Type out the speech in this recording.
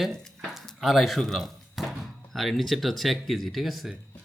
250 গ্রাম, আর এর নিচেরটা হচ্ছে 1 কেজি, ঠিক আছে।